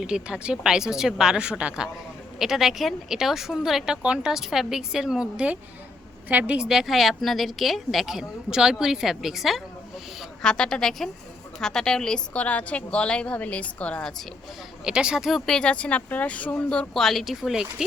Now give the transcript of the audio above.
থাকছে, প্রাইস হচ্ছে 1200 টাকা। এটা দেখেন, এটাও সুন্দর একটা কন্ট্রাস্ট ফ্যাব্রিক্সের মধ্যে ফ্যাব্রিক্স দেখায় আপনাদেরকে। দেখেন জয়পুরি ফ্যাব্রিক্স, হ্যাঁ। হাতাটা দেখেন, হাতাটাও লেস করা আছে, গলায় ভাবে লেস করা আছে। এটার সাথেও পেয়ে যাচ্ছেন আপনারা সুন্দর কোয়ালিটিফুল একটি।